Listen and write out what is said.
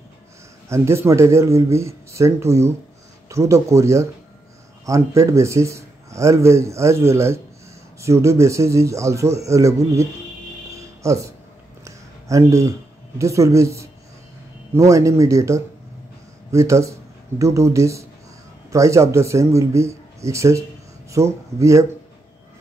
And this material will be sent to you through the courier on paid basis as well as COD basis is also available with us. And this will be no any mediator with us. Due to this, price of the same will be excess, so we have